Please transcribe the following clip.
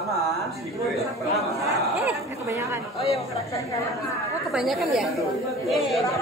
Kebanyakan. Oh, kebanyakan ya?